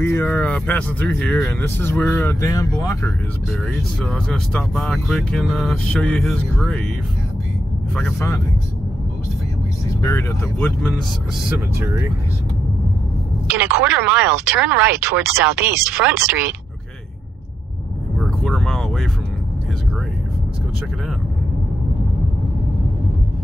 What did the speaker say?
We are passing through here, and this is where Dan Blocker is buried. So I was going to stop by quick and show you his grave, if I can find it. He's buried at the Woodman's Cemetery. In a quarter mile, turn right towards Southeast Front Street. Okay, we're a quarter mile away from his grave. Let's go check it out.